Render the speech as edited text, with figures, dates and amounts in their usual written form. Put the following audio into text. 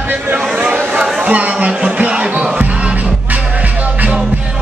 Flying like MacGyver.